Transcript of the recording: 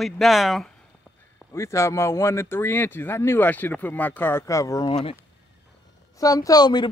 Down. We talking about 1 to 3 inches. I knew I should have put my car cover on it. Something told me to